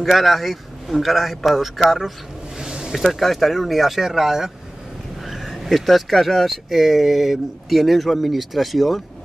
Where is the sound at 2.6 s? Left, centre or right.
Centre.